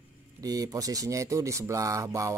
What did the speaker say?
Di posisinya itu di sebelah bawah.